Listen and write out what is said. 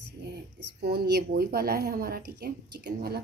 ये स्पून ये वही वाला है हमारा, ठीक है, चिकन वाला।